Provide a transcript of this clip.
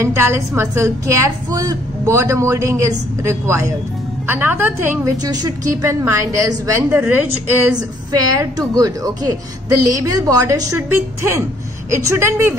Mentalis muscle, careful border molding is required. Another thing which you should keep in mind is when the ridge is fair to good, okay, the labial border should be thin. It shouldn't be